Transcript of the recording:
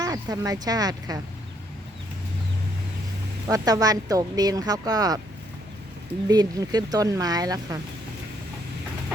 ติธรรมชาติค่ะ พอตะวันตกดินเขาก็ บินขึ้นต้นไม้แล้วค่ะ